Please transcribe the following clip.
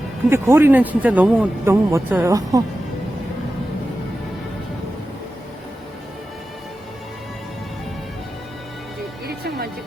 근데 거리는 진짜 너무 너무 멋져요. 1층만.